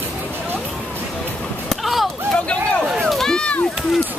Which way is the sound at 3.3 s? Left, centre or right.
Centre.